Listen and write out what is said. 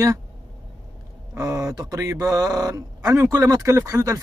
تقريبا. المهم كلها ما تكلفك حدود.